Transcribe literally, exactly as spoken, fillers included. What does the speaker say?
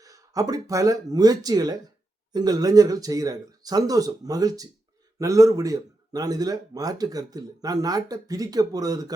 அப்படி பல முயற்சிகளை எங்கள் இளைஞர்கள் செய்கிறார்கள். சந்தோஷம், மகிழ்ச்சி, நல்லொரு விடயம். நான் இதில் மாற்று கருத்து இல்லை. நான் நாட்டை பிரிக்க போகிறதுக்கு.